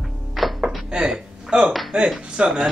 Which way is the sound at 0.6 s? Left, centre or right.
Right.